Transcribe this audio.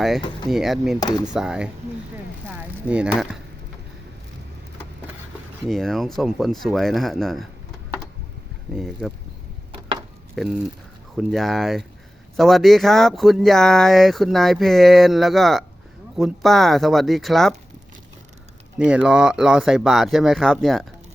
นี่แอดมินตื่นสาย นี่นะฮะ นี่น้องส้มคนสวยนะฮะนั่น นี่ก็ เป็นคุณยาย สวัสดีครับ คุณยายคุณนายเพนแล้วก็คุณป้าสวัสดีครับ นี่รอใส่บาตรใช่ไหมครับ เนี่ย